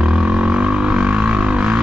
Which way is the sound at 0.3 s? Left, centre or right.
Right.